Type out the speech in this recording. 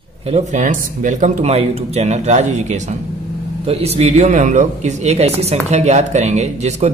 Hello friends, welcome to my YouTube channel Raj education. तो इस video में हम लोग एक ऐसी संख्या ज्ञात करेंगे जिसको